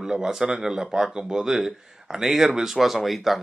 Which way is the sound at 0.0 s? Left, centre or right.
Centre.